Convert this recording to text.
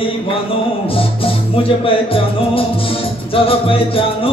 दीवानो मुझे पहचानो, जरा पहचानो.